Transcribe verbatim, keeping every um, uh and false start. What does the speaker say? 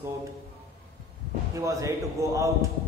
Coat. He was ready to go out.